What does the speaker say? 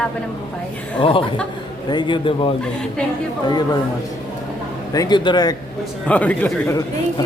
Laban ng buhay. Okay. Thank you, Devon. Thank you. Thank you po. Thank you very much. Thank you, Direk. Thank you.